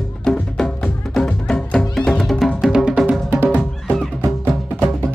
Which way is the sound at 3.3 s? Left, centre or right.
Right.